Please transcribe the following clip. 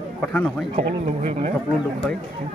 কথা নহয়, সকলো লগ হৈ মানে। সকলো লোক হয়।